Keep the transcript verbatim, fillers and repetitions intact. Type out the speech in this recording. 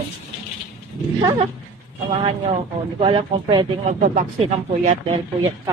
Samahan niyo ako. Hindi ko alam kung pwedeng magpa-vaccine ang puyat dahil puyat.